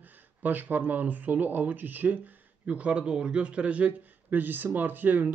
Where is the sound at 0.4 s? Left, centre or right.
Right.